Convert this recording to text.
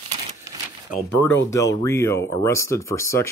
Alberto Del Rio arrested for sexual